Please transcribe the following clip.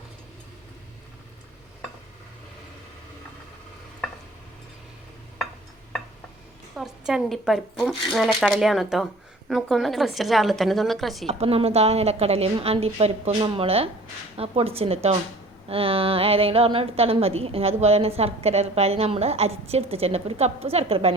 കുറച്ച് അണ്ടിപ്പരിപ്പും നിലക്കടലയാണ് കേട്ടോ. നമുക്കൊന്ന് ക്രഷർ ജാറിൽ തന്നെ ഇതൊന്ന് ക്രഷ് ചെയ്യാം. അപ്പം നമ്മളിതാ നിലക്കടലയും അണ്ടിപ്പരിപ്പും നമ്മൾ പൊടിച്ചിട്ടുണ്ട് കേട്ടോ. ഏതെങ്കിലും ഒരെണ്ണം എടുത്താലും മതി. അതുപോലെ തന്നെ ശർക്കര പാനി നമ്മൾ അരിച്ചെടുത്തിട്ടുണ്ട്. അപ്പോൾ ഒരു കപ്പ് ശർക്കര പാനി.